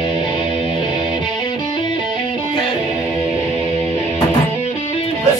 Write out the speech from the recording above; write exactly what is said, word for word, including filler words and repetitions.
Okay.